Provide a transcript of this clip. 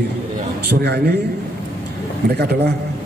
Surya ini mereka adalah.